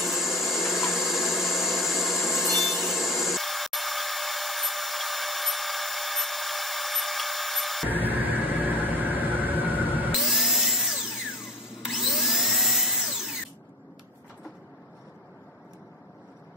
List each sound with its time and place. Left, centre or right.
0.0 s a sound: centre
7.9 s vehicle: right
10.1 s tools: centre